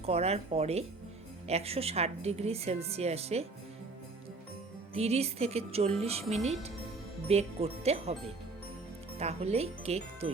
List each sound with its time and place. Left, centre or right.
0.0 s a woman's voice: right
4.9 s a woman's voice: right
7.3 s a woman's voice: right
9.1 s a woman's voice: right